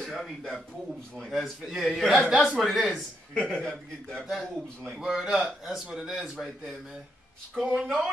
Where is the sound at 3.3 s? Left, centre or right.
Centre.